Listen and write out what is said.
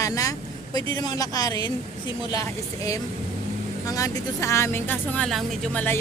Pwede namang lakarin simula SM hanggang dito sa amin. Kaso nga lang medyo malayo.